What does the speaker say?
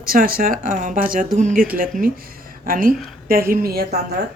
अशा भाज्या धुवून घेतल्यात मी आणि त्याही मी या तांदळात.